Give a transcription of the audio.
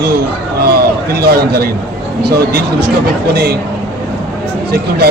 Fill కావడం జరిగింది. So దీన్ని దృష్టిలో పెట్టుకొని సెక్యూరిటీ.